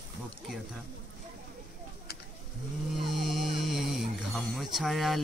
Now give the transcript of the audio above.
वो किया था। घाम छाया।